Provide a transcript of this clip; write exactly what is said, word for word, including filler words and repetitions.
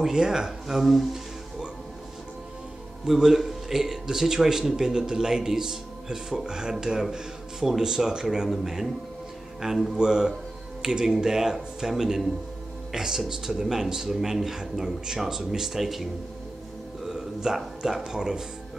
Oh yeah. Um, we were. It, the situation had been that the ladies had fo- had uh, formed a circle around the men, and were giving their feminine essence to the men, so the men had no chance of mistaking uh, that that part of.